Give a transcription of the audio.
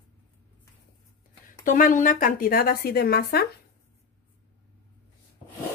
Toman una cantidad así de masa.